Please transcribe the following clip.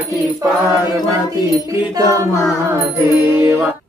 पार्वती पिता महादेवा।